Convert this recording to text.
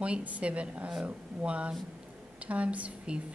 0.701 times 50.